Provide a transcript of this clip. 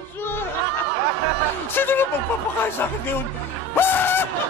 Sino na magpapakain sa akin ngayon?